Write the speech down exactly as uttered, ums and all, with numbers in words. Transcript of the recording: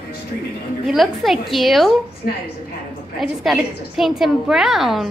He looks like you. I just gotta paint him brown.